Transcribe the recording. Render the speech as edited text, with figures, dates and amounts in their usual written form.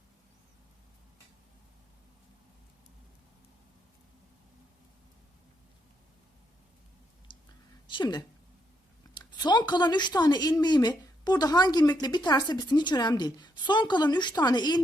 Şimdi son kalan 3 tane ilmeğimi burada hangi ilmekle biterse bitsin hiç önemli değil. Son kalan 3 tane ilmeği